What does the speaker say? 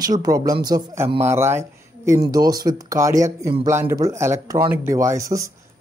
Problems of MRI in those with cardiac implantable electronic devices.